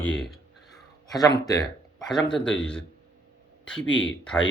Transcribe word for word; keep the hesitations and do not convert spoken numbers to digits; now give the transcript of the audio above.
화장대, 화장대인데 이제 티비 다이.